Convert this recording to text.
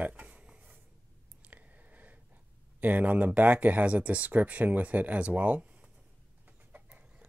And on the back it has a description with it as well.